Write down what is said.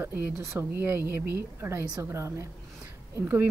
ये जो सोगी है ये भी 250 ग्राम है। इनको भी।